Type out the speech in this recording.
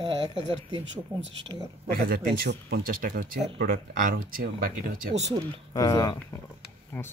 1350 টাকা। 1350 টাকা হচ্ছে প্রোডাক্ট, আর হচ্ছে বাকিটা হচ্ছে উসুল।